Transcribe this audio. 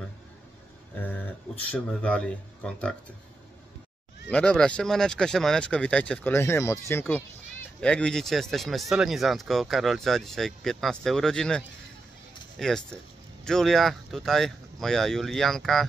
Utrzymywali kontakty. No dobra, siemaneczko, siemaneczko, witajcie w kolejnym odcinku. Jak widzicie, jesteśmy z solenizantką Karolcia, dzisiaj 15 urodziny. Jest Julia tutaj, moja Julianka.